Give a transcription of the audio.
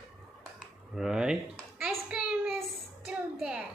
Right. Ice cream is still there.